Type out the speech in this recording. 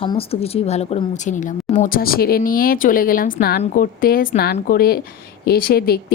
সমস্ত কিছুই ভালো করে মুছে নিলাম। মোছা সেরে নিয়ে চলে গেলাম স্নান করতে। স্নান করে এসে দেখতে।